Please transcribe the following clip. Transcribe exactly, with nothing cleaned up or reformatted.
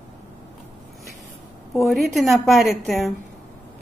Μπορείτε να πάρετε.